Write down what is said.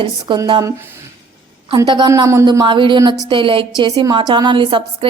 తెలుసుకుందాం. అంతకన్నా ముందు మా వీడియో నచ్చితే లైక్ చేసి మా ఛానల్ని సబ్స్క్రైబ్.